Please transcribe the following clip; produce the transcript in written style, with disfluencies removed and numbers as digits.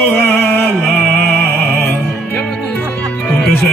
Und